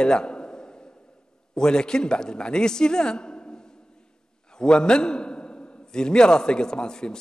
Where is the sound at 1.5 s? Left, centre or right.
Centre.